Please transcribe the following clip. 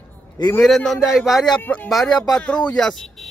Y miren donde hay varias patrullas.